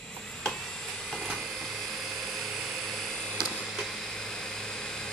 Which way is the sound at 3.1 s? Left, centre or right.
Centre.